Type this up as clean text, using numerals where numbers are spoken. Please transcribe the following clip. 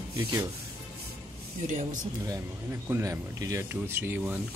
यो के हो? यो ऱ्याम हो सर। ऱ्याम हो, होइन? कुन ऱ्याम हो? DDR 2, 3, 1?